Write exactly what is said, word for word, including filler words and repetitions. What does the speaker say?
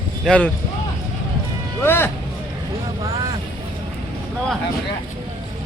ಯಾರು?